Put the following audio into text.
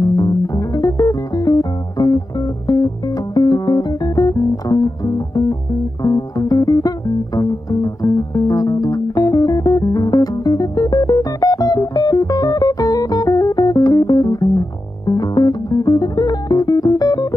(no speech)